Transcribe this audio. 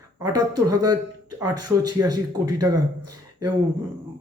78,886 কোটি টাকা এবং।